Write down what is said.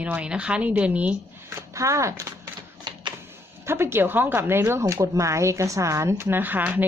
น่อยๆนะคะ ในเดือนนี้ ถ้าไปเกี่ยวข้องกับในเรื่องของกฎหมายเอกสารนะคะใน